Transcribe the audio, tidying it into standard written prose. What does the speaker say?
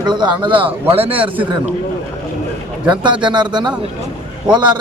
ಹಣದ ಹೊಳೆನೇ ಹರಿಸಿದ್ರೇನು ಜನತಾ ಜನಾರ್ದನ ಕೋಲಾರ.